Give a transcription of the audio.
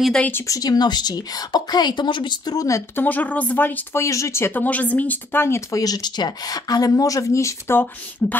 Nie daje ci przyjemności. Okej, to może być trudne, to może rozwalić twoje życie, to może zmienić totalnie twoje życie, ale może wnieść w to